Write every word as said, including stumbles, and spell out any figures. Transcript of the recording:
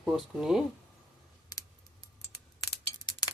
పోసుకుని.